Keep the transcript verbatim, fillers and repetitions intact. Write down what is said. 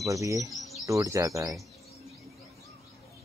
पर भी ये टूट जाता है।